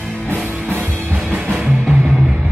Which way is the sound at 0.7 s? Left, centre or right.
Right.